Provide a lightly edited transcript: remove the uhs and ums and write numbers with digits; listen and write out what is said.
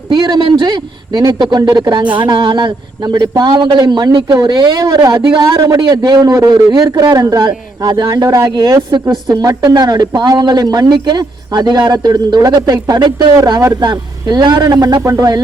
தீரும் என்று நினைத்து கொண்டிருக்கிறாங்க. ஆனால் நம்முடைய பாவங்களை மன்னிக்க ஒரே ஒரு அதிகாரமுடைய தேவன் ஒருவர் இருக்கிறார் என்றால் அது ஆண்டவராகிய இயேசு கிறிஸ்து மட்டும்தான். நம்முடைய பாவங்களை மன்னிக்க அதிகாரத்தோடு இந்த உலகத்தை படைத்தவர் அவர்தான். எல்லாரும் நம்ம என்ன பண்றோம்?